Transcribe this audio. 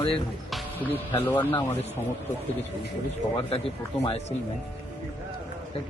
আমাদের শুধু খেলোয়াড় না, আমাদের সমর্থক থেকে শুরু করে সবার কাছে প্রথম আইএসএল ম্যাচ।